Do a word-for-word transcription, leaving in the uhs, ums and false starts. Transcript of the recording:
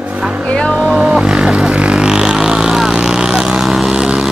Thank you.